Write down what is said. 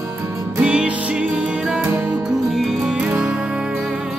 見知らぬ国へ。